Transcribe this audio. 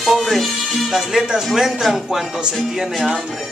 Pobre, las letras no entran cuando se tiene hambre.